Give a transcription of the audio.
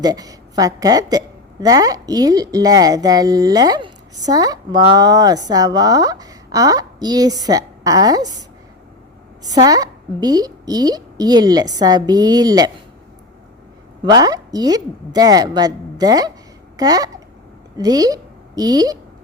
ஃபகத், த இல் ல தல்ல, ச வா சவா, அ is as, ச பி இ இல் சபீல், வ இத்த வத்த, க தி இ.